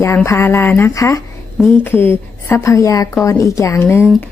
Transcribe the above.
ยางพารานะคะ นี่คือทรัพยากรอีกอย่างหนึ่ง